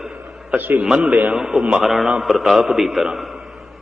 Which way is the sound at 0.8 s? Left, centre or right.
Centre.